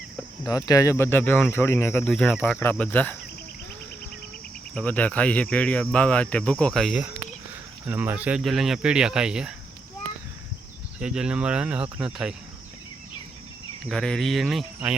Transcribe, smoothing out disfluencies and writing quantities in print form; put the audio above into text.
તો અત્યારે જે બધા બેહોન છોડીને દૂધના પાકડા બધા, તો બધા ખાય છે પેડિયા. બાબા અત્યારે ભૂકો ખાય છે અને અમારે સેજલ અહીંયા પેડિયા ખાય છે. સેજલને અમારે ને હક ન થાય, ઘરે રહીએ નહીં અહીંયા.